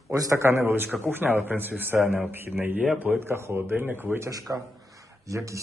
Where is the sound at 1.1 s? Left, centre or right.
Right.